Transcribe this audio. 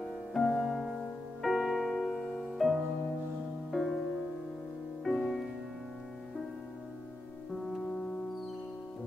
(no speech)